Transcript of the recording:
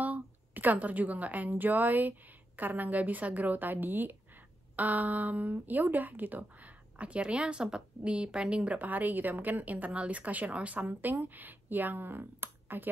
Di kantor juga nggak enjoy karena nggak bisa grow tadi. Ya udah gitu, akhirnya sempat di pending berapa hari gitu ya, mungkin internal discussion or something yang.